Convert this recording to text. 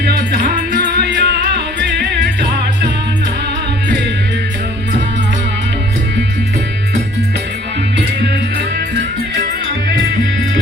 ધન આવે દાદાના પેટમાં. એવા વીર આવે.